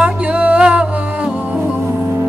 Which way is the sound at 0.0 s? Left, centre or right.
Centre.